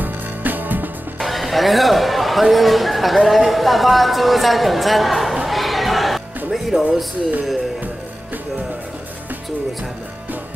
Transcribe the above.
大家好，欢迎大家来大发自助餐用餐。我们一楼是这个自助餐嘛，啊。